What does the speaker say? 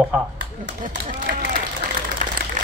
Aloha.